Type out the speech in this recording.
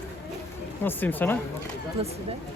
Nasıl diyeyim sana? Nasıl be?